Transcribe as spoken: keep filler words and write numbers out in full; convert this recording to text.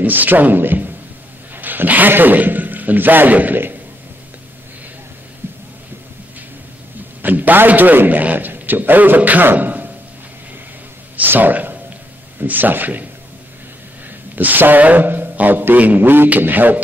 And strongly and happily and valuably. And by doing that, to overcome sorrow and suffering. The sorrow of being weak and helpless.